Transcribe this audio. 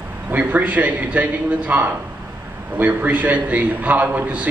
We appreciate you taking the time, and we appreciate the Hollywood Casino.